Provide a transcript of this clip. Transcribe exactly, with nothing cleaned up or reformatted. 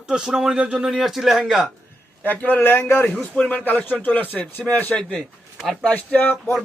তো সোনামণিদের জন্য নিয়ে আসছি লেহেঙ্গা, একেবারে লেহেঙ্গার হিউজ পরিমাণ কালেকশন চলে আসছে সিমের সাইতে। আর প্রাইসটা পড়বে।